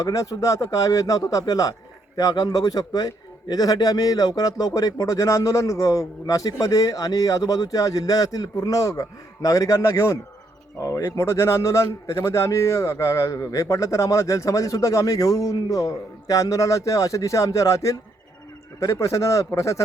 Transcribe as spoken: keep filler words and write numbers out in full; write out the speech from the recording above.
बघण्यात सुद्धा आता काय वेदना होतात आपल्याला ते आपण बघू शकतोय. याच्यासाठी आम्ही लवकरात लवकर एक मोठं जनआंदोलन अ, नाशिकमध्ये आणि आजूबाजूच्या जिल्ह्यातील पूर्ण नागरिकांना घेऊन अ, एक मोठं जनआंदोलन, त्याच्यामध्ये आम्ही अ, ग- हे पडलं तर आम्हाला जलसमाधीसुद्धा आम्ही घेऊन अ, त्या आंदोलनाच्या अशा दिशा आमच्या राहतील. तरी प्रशासन प्रशासन.